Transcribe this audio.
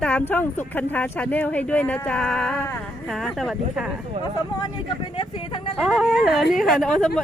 ตามช่องสุคันธาชาแนลให้ด้วยนะจ๊ะ ค่ะ สวัสดีค่ะ อสมนี่ก็เป็น FC ทั้งนั้น อ๋อเหรอนี่ค่ะอสม.